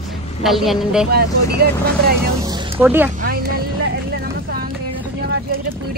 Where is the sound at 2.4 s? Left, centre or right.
Centre.